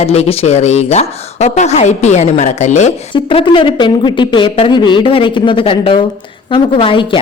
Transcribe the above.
Share ചെയ്യുക. ഒപ്പം hype ചെയ്യാനും മറക്കല്ലേ. ചിത്രത്തിലൊരു പെൺകുട്ടി പേപ്പറിൽ വീട് വരയ്ക്കുന്നത് കണ്ടോ? നമുക്ക് വായിക്കാം.